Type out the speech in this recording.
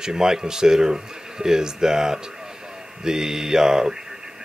You might consider is that the